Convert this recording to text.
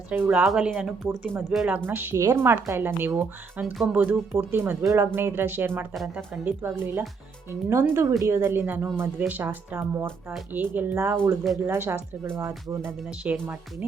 ಈ ವ್ಲಾಗಲ್ಲಿ ನಾನು ಪೂರ್ತಿ ಮದುವೆ ವ್ಲಾಗ್ನ ಶೇರ್ ಮಾಡ್ತಾ ಇಲ್ಲ. ನೀವು ಅಂದ್ಕೊಬೋದು ಪೂರ್ತಿ ಮದುವೆ ವ್ಲಾಗ್ನೇ ಇದ್ರಲ್ಲಿ ಶೇರ್ ಮಾಡ್ತಾರಂತ, ಖಂಡಿತವಾಗ್ಲೂ ಇಲ್ಲ. ಇನ್ನೊಂದು ವಿಡಿಯೋದಲ್ಲಿ ನಾನು ಮದುವೆ ಶಾಸ್ತ್ರ, ಮುಹೂರ್ತ ಹೇಗೆಲ್ಲ ಉಳಿದೆಲ್ಲ ಶಾಸ್ತ್ರಗಳು ಆದವು ಅನ್ನೋದನ್ನು ಶೇರ್ ಮಾಡ್ತೀನಿ.